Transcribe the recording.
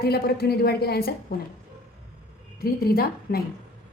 थ्रीला परत थ्रीने डिवाइड केला, आन्सर 1 आला. 3 3 जा 9.